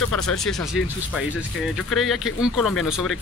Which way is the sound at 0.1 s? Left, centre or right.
Centre.